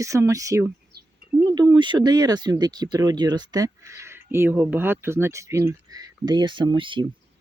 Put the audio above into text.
Самосів. Ну, думаю, що дає, раз він в дикій природі росте, і його багато, значить, він дає самосів.